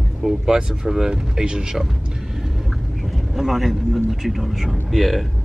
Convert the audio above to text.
We'll buy some from an Asian shop. They might have them in the $2 shop. Yeah.